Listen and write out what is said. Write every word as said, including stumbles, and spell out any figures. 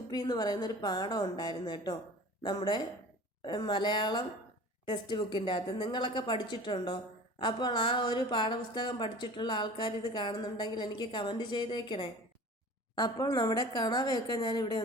എന്ന് പറയുന്നൊരു പാഠം ഉണ്ടായിരുന്നു കേട്ടോ, നമ്മുടെ മലയാളം ടെക്സ്റ്റ് ബുക്കിന്റെ അകത്ത്. നിങ്ങളൊക്കെ പഠിച്ചിട്ടുണ്ടോ? അപ്പോൾ ആ ഒരു പാഠപുസ്തകം പഠിച്ചിട്ടുള്ള ആൾക്കാർ ഇത് കാണുന്നുണ്ടെങ്കിൽ എനിക്ക് കമൻറ്റ് ചെയ്തേക്കണേ. അപ്പോൾ നമ്മുടെ കണവയൊക്കെ ഞാനിവിടെ.